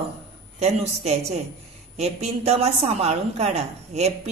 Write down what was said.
त्या नुस्त्याचें. हे पिंत मात सांबाळून काडा. हे.